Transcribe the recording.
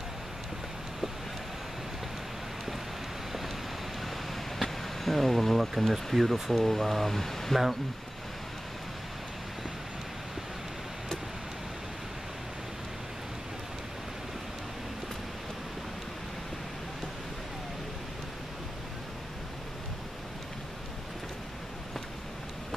A little look in this beautiful mountain.